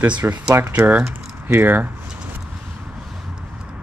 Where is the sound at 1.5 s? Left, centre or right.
Right.